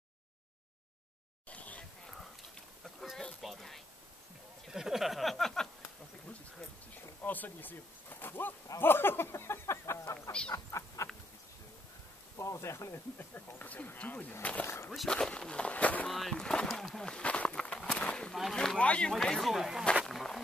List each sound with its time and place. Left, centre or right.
1.5 s a sound: left
2.8 s a sound: centre
4.6 s speech: centre
7.2 s speech: left
8.7 s a sound: left
10.5 s frog: left
12.4 s speech: left
13.3 s speech: left
14.9 s speech: centre; by 16.1 s left
16.1 s speech: centre
18.3 s speech: centre
18.8 s speech: centre
19.2 s speech: centre
20.1 s a sound: centre